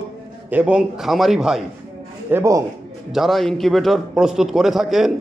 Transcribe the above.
এবং খামারি ভাই এবং যারা ইনকিউবেটর প্রস্তুত করে থাকেন।